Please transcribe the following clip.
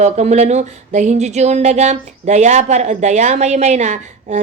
లోకములను దహించుచూ ఉండగా దయామయమైన.